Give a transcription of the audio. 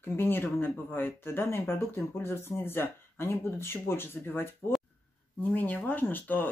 Комбинированная бывает. Данными продуктами пользоваться нельзя. Они будут еще больше забивать поры. Не менее важно, что